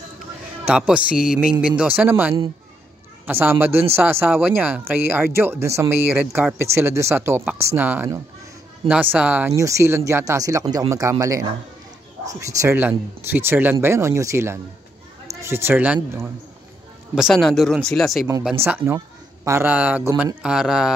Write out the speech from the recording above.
Tapos si Maine Mendoza naman, kasama dun sa asawa niya, kay Arjo, dun sa may red carpet sila dun sa Topax na ano, nasa New Zealand yata sila kung di ako magkamali, no? Switzerland. Switzerland ba yun o New Zealand? Switzerland, no? Basta nandoon sila sa ibang bansa, no? Para.